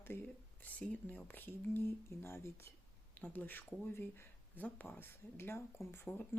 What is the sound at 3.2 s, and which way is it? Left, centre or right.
Speech, left.